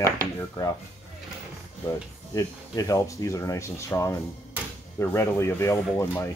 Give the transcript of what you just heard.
Aircraft, but it helps. These are nice and strong, and they're readily available in my